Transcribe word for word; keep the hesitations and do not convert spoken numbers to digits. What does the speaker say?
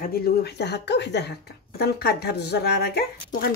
غادي نلوي وحده هكا وحده هكا، نقدر نقادها بالجراره كاع. وغن.